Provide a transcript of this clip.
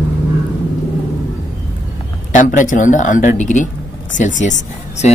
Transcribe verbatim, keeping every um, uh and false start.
Temperature வந்து hundred degree Celsius. So.